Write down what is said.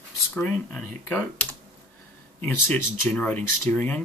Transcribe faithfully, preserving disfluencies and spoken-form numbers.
Screen and hit go. You can see it's generating steering angles.